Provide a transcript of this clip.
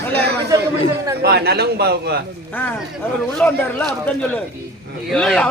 நல்லவங்க பா உங்க. அவர் உள்ள வந்தாருல, அப்படித்தான் சொல்லு. இல்ல.